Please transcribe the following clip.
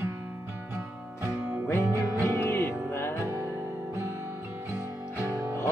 When you realize.